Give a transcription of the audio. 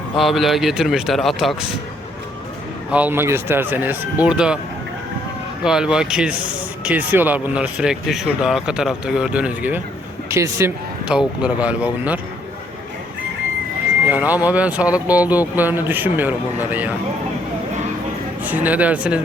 Abiler getirmişler Atax. Almak isterseniz. Burada galiba kesiyorlar bunları sürekli. Şurada arka tarafta gördüğünüz gibi. Kesim tavukları galiba bunlar. Yani ama ben sağlıklı olduklarını düşünmüyorum bunların ya. Siz ne dersiniz?